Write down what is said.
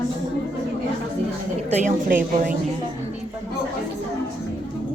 Ito yung flavor niya.